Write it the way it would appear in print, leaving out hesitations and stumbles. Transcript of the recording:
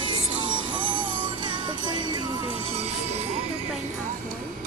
Salad. Ito po yung ingredients niya. Ito, pineapple.